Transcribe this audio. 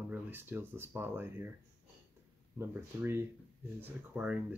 Really steals the spotlight here. Number 3 is acquiring the